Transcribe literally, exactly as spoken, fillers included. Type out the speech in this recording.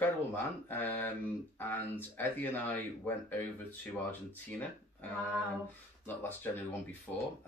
Incredible man. Um, and Eddie and I went over to Argentina. Um, Wow. Not last January, the one before.